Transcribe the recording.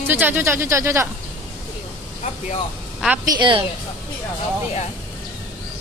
Cucok, cucok, cucok, cucok. Apik, oh. Apik, eh. Apik, ah. Apik, ah.